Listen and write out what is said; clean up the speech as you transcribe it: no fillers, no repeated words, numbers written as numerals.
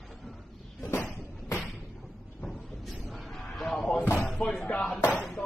哇！放完假肯定多。